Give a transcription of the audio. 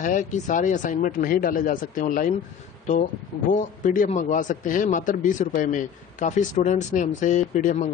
है कि सारे असाइनमेंट नहीं डाले जा सकते ऑनलाइन, तो वो PDF मंगवा सकते हैं मात्र 20 रुपये में। काफ़ी स्टूडेंट्स ने हमसे PDF मंगवा।